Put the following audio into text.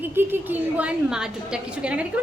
কি কি কিনবো অ্যান্ড মা টুকটাক কিছু কেনাকাটি করবে।